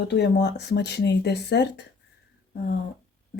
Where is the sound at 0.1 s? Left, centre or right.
Left.